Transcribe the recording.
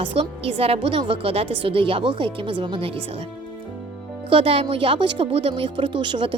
Маслом і зараз будемо викладати сюди яблука, які ми з вами нарізали. Викладаємо яблучка, будемо їх протушувати.